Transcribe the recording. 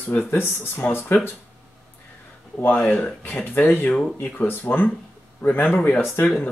With this small script, while catValue equals 1, remember we are still in the